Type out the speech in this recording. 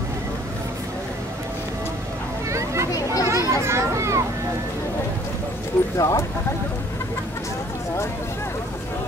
Guten Tag.